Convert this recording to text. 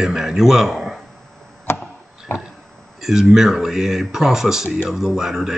Immanuel is merely a prophecy of the latter-day